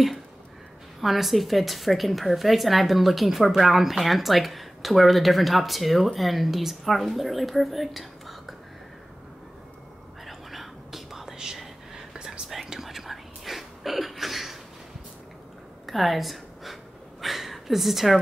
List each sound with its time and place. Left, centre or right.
1.0 s speech: centre
10.2 s whispering: centre; by 12.4 s right
12.6 s whispering: centre
15.9 s a sound: centre